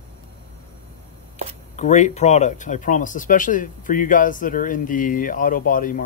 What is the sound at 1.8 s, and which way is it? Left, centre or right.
Speech, left.